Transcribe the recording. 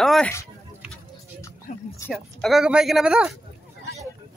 Oi. Okoy ko pe hej kena ape do?